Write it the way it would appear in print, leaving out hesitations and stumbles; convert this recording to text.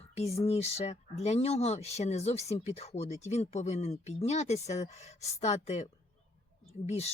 Пізніше для нього ще не зовсім підходить. Він повинен піднятися, стати більш